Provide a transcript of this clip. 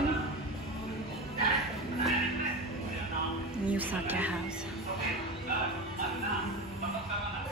New Sakya house.